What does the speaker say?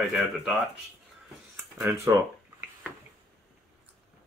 Right there, the dots. And so.